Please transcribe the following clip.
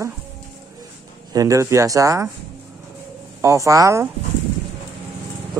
Handle biasa, oval.